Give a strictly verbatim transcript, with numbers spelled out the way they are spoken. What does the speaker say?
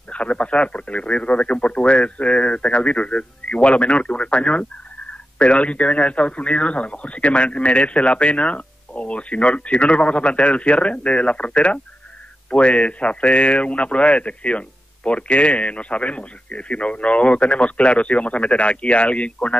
Dejarle pasar, porque el riesgo de que un portugués eh, tenga el virus es igual o menor que un español, pero alguien que venga de Estados Unidos a lo mejor sí que merece la pena, o si no, si no nos vamos a plantear el cierre de la frontera, pues hacer una prueba de detección, porque no sabemos, es decir, no, no tenemos claro si vamos a meter aquí a alguien con.